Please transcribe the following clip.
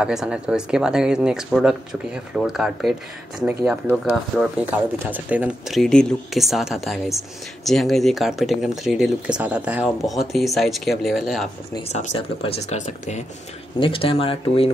काफ़ी आसान है। तो इसके बाद है नेक्स्ट प्रोडक्ट जो कि है फ्लोर कारपेट, जिसमें कि आप लोग फ्लोर पे कारपेट बिछा सकते हैं, एकदम 3D look के साथ आता है गाइस। जी हाँ गाइस, ये कारपेट एकदम 3D look के साथ आता है और बहुत ही साइज के अवेलेबल है, आप अपने हिसाब से आप लोग परचेस कर सकते हैं। नेक्स्ट है हमारा 2 in